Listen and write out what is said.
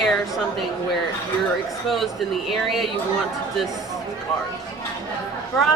Something where you're exposed in the area you want to discard.